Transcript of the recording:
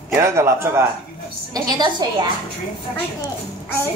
幾多個蠟燭啊？你幾多歲啊？